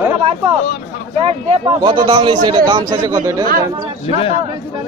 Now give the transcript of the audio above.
কত দাম লিছে এটা? দাম চাইছে কত এটা?